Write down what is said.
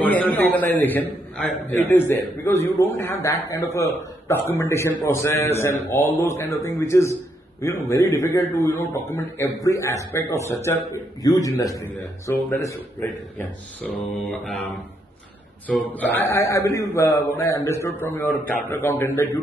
Any organization, it is there because you don't have that kind of a documentation process and all those kind of things, which is, you know, very difficult to, you know, document every aspect of such a huge industry. Yeah. So that is true, right? Yeah. So I believe what I understood from your chartered accountant that you